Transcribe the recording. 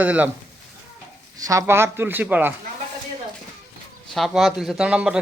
দিলাম। সাপাহার তুলসীপাড়া, সাপাহার তুলসী। তোমার নাম্বারটা?